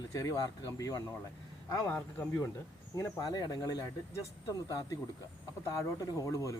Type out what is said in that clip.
ചെറിയ വാർക്ക് കമ്പി വണ്ണമുള്ള ആ വാർക്ക് കമ്പി കൊണ്ട് ഇങ്ങനെ പലയിടങ്ങളിലായിട്ട് ജസ്റ്റ് ഒന്ന് താത്തി കൊടുക്കുക. അപ്പോൾ താഴോട്ടൊരു ഹോള് പോലെ.